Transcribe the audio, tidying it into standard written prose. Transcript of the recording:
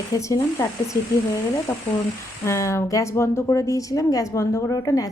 রেখেছিলাম। 4টে সিটি হয়ে গেলে তখন গ্যাস বন্ধ করে দিয়েছিলাম। গ্যাস বন্ধ করে ওটা।